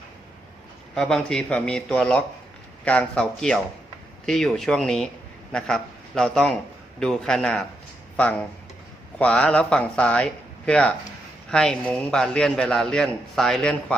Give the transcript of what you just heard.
เพราะบางทีเผื่อมีตัวล็อกกลางเสาเกี่ยวที่อยู่ช่วงนี้นะครับ เราต้องดูขนาดฝั่ง ขวาแล้วฝั่งซ้ายเพื่อให้มุ้งบานเลื่อนเวลาเลื่อนซ้ายเลื่อนขวา